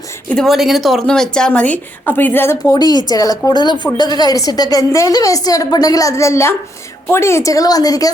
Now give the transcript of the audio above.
ഇതുപോലെ ഇങ്ങനെ തുറന്ന് വെച്ചാൽ മതി. അപ്പോൾ ഇതിനകത്ത് പൊടി ഈച്ചകൾ, കൂടുതൽ ഫുഡൊക്കെ കഴിച്ചിട്ടൊക്കെ എന്തെങ്കിലും വേസ്റ്റ് കിടപ്പുണ്ടെങ്കിൽ അതിലെല്ലാം പൊടി ഈച്ചകൾ വന്നിരിക്കാൻ.